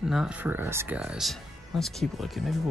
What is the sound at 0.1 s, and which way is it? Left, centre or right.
Speech, centre.